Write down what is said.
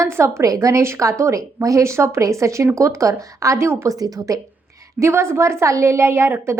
सप्रे, गणेश कातोरे, महेश सप्रे, सचिन कोतकर आदी उपस्थित होते. दिवसभर चाललेल्या या रक्तदान.